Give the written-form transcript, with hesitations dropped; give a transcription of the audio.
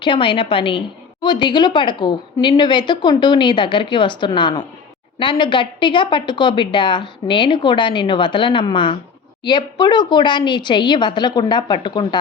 ముఖ్యమైన పని. నువ్వు దిగులు పడకు, నిన్ను వెతుక్కుంటూ నీ దగ్గరికి వస్తున్నాను. నన్ను గట్టిగా పట్టుకో బిడ్డా, నేను కూడా నిన్ను వదలనమ్మా. ఎప్పుడూ కూడా నీ చెయ్యి వదలకుండా పట్టుకుంటాను.